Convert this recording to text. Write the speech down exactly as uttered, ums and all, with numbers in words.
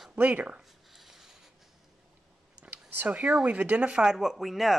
leader. So here we've identified what we know.